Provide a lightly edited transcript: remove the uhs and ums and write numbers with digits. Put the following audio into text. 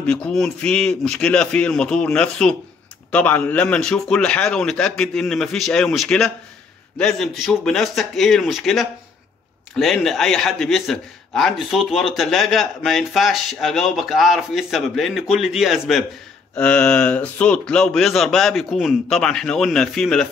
بيكون في مشكلة في الموتور نفسه. طبعا لما نشوف كل حاجة ونتأكد ان مفيش اي مشكلة، لازم تشوف بنفسك إيه المشكلة، لأن اي حد بيسأل عندي صوت ورا التلاجة ما ينفعش اجاوبك اعرف إيه السبب، لأن كل دي أسباب. الصوت لو بيظهر بقى بيكون طبعا إحنا قلنا في ملف.